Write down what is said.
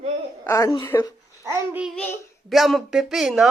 An. Bibi. Bia mo pepe na.